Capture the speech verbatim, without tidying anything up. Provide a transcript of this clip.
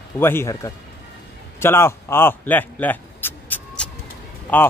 वही हरकत। चलाओ, आओ, ले ले आओ।